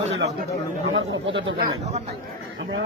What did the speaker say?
আমার কোনো পদের দরকার নেই। আমরা।